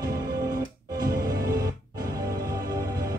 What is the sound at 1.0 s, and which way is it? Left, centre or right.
Music, right.